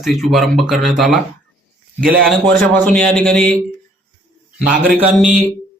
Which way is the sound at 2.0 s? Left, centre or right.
Right.